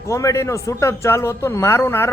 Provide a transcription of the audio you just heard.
કોમેડીનું શૂટઅપ ચાલુ હતું ને મારું ને.